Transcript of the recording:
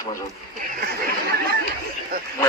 Zao.